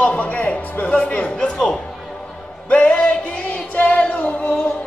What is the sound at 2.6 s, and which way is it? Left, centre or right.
Music, left.